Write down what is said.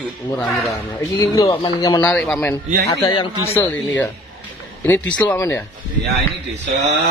Murah-murah. Iki lho, Pak Men, yang menarik, Pak Men. Ya, ini ada yang diesel ini ya. Ini diesel, Pak Men, ya? Ya, ini diesel.